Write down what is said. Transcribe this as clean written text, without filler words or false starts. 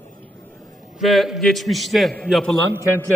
Ve geçmişte yapılan kentler.